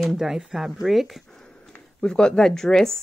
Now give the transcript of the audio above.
And dye fabric. We've got that dress.